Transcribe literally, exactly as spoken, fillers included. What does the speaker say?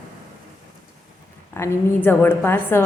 आणि मी जवळपास.